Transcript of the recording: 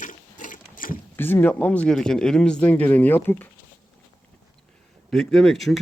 Bizim yapmamız gereken elimizden geleni yapıp beklemek. Çünkü